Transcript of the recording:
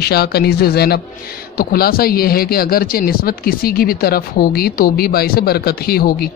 शाह, कनीज़ ज़ैनब। तो खुलासा ये है कि अगरचे निस्बत किसी की भी तरफ होगी तो भी बाइस बरकत ही होगी।